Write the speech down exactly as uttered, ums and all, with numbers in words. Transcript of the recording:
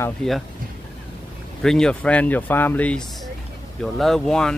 Out here. Bring your friend, your families, your loved one.